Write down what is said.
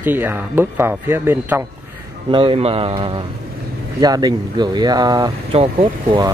Chị bước vào phía bên trong nơi mà gia đình gửi tro cốt của.